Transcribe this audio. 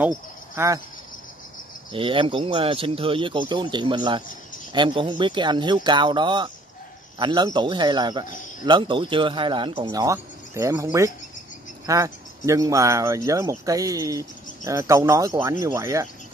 Ngu ha. Thì em cũng xin thưa với cô chú anh chị mình là em cũng không biết cái anh Hiếu Cao đó ảnh lớn tuổi hay là lớn tuổi chưa hay là ảnh còn nhỏ thì em không biết ha. Nhưng mà với một cái câu nói của ảnh như vậy á.